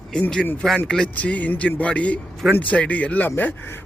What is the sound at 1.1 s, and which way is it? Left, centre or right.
A man's voice, left.